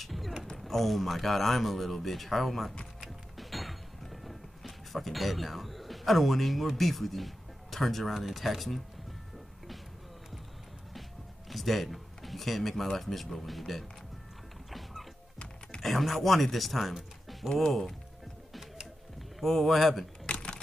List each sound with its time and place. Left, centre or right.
0.0 s mechanisms: centre
0.6 s speech: centre
3.0 s music: centre
8.4 s speech: centre
10.9 s music: centre
12.9 s speech: centre
14.7 s music: centre
15.8 s speech: centre
17.3 s a sound: centre
19.4 s speech: centre
20.2 s a sound: left